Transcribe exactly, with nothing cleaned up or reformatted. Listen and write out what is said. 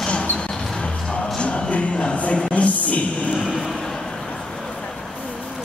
Одна тринадцать и семь.